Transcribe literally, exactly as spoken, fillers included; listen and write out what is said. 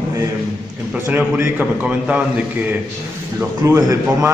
Eh, en personalidad jurídica me comentaban de que los clubes de Pomar.